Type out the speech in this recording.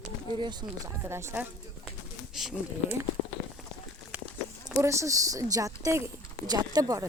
Görüyorsunuz arkadaşlar. Şimdi burası cadde bu arada.